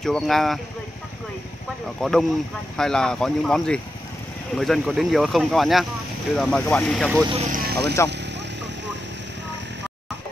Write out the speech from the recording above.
Chùa Bác Nga có đông hay là có những món gì, người dân có đến nhiều hay không các bạn nhé. Bây giờ mời các bạn đi theo tôi vào bên trong.